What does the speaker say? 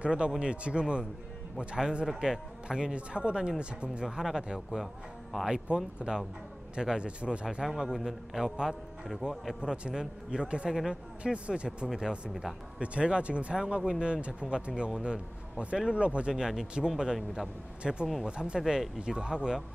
그러다 보니 지금은 뭐 자연스럽게 당연히 차고 다니는 제품 중 하나가 되었고요. 아이폰, 그 다음 제가 이제 주로 잘 사용하고 있는 에어팟, 그리고 애플워치는 이렇게 세 개는 필수 제품이 되었습니다. 제가 지금 사용하고 있는 제품 같은 경우는 셀룰러 버전이 아닌 기본 버전입니다. 제품은 뭐 3세대이기도 하고요.